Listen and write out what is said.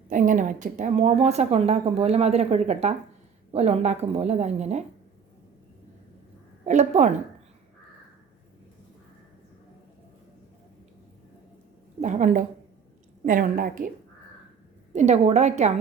ഇങ്ങനെ വച്ചിട്ട് മോമോസൊക്കെ ഉണ്ടാക്കും പോലെ, മധുര കൊഴുക്കട്ട പോലെ ഉണ്ടാക്കും പോലെ അതങ്ങനെ എളുപ്പമാണ്. ഇതാ കണ്ടോ, ഇങ്ങനെ ഉണ്ടാക്കി ഇതിന്റെ കൂടെ വയ്ക്കാം.